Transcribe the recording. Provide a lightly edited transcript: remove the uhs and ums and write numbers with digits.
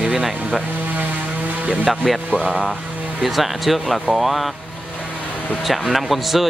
Phía bên này cũng vậy. Điểm đặc biệt của phía dạ trước là có trục chạm 5 con rơi.